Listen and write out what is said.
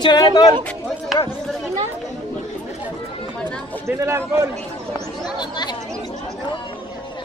Tol. Di na lang, tol.